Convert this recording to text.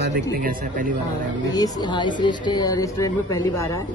देखते हैं कैसा है, पहली बार आ रहे हैं। इस रेस्टोरेंट में पहली बार आए।